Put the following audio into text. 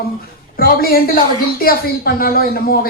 Probably எண்டில் அவள் கில்ட்டியாக feel பண்ணாலோ என்னமோ, அவ.